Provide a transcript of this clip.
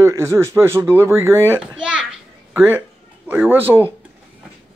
Is there a special delivery, Grant? Yeah. Grant, blow your whistle.